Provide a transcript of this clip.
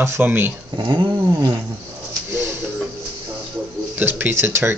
For me. This piece of turkey.